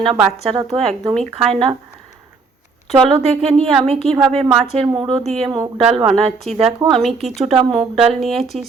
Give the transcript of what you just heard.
না, বাচ্চারা তো একদমই খায় না। চলো দেখে নিই আমি কিভাবে মাছের মুড়ো দিয়ে মুগ ডাল বানাচ্ছি। দেখো আমি কিছুটা মুগ ডাল নিয়েছি।